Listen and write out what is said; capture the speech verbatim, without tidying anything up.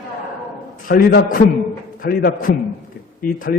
탈리다 쿰, 탈리다 쿰. 이 탈리.